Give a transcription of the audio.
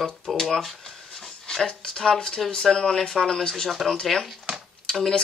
Gått på 1 500 i vanliga fall om jag ska köpa de tre. Och min.